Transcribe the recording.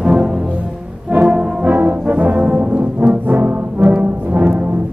(no speech)